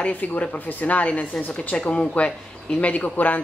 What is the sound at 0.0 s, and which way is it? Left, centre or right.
Speech, left.